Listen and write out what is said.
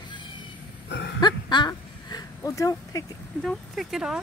Well, don't pick it off.